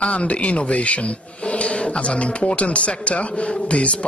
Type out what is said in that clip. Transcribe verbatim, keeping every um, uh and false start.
and innovation. As an important sector, this